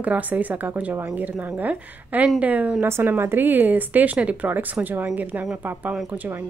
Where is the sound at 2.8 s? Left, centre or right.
Right.